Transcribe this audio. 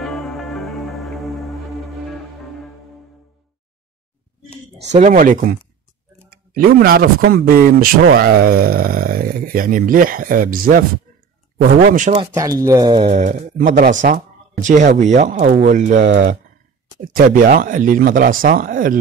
السلام عليكم. اليوم نعرفكم بمشروع يعني مليح بزاف، وهو مشروع تاع المدرسة الجهوية أو التابعة للمدرسة.